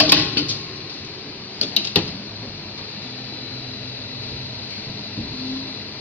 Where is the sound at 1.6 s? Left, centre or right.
Left.